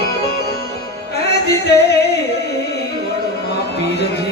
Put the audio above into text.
એજી દેવળમાં પીરજી.